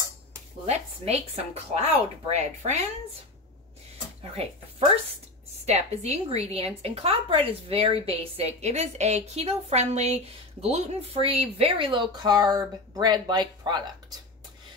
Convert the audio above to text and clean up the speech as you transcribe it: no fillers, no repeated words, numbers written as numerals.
Let's make some cloud bread, friends. Okay, the first step is the ingredients, and cloud bread is very basic. It is a keto-friendly, gluten-free, very low-carb bread-like product.